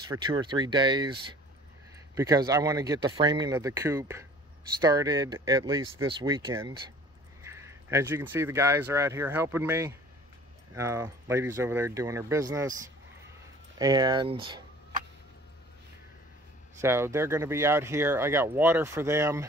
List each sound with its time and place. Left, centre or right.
0.3 s speech: centre
13.7 s speech: centre
16.8 s speech: centre